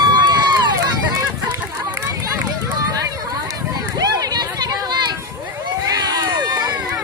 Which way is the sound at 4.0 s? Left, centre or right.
Right.